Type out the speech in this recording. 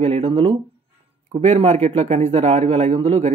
700. కుబేర్ మార్కెట్లో కనీస ధర 6,500.